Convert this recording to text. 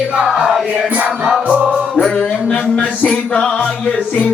ஓம் நம சிவாய.